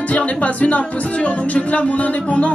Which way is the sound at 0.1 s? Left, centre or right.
Left.